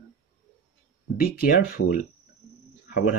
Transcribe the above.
Be careful. সাৱধান।